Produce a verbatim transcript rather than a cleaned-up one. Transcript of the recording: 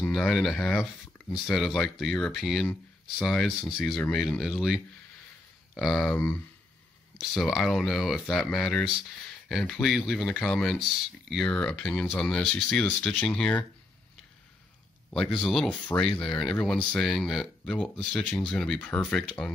Nine and a half instead of like the European size, since these are made in Italy. Um, so I don't know if that matters. And please leave in the comments your opinions on this. You see the stitching here? Like there's a little fray there, and everyone's saying that the stitching is gonna be perfect on